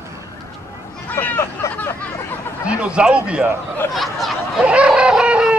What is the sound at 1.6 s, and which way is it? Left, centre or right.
Vehicle, left.